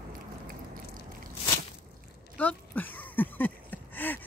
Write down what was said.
Hop.